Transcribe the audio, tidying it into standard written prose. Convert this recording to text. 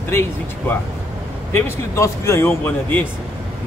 324. Teve um inscrito nosso que ganhou um boné desse.